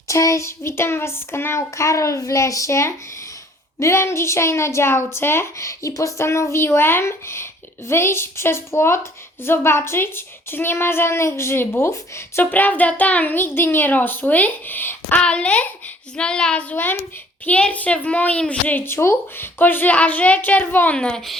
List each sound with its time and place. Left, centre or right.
0.1 s speech: left
1.5 s a child's voice: left
5.5 s a child's voice: left
12.4 s a woman's voice: left
15.2 s a woman's voice: left
16.7 s a woman's voice: left
17.6 s a woman's voice: left
18.8 s a child's voice: left
20.7 s a child's voice: left
20.9 s a woman's voice: centre